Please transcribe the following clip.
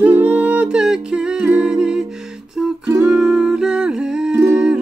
だけにとくられ。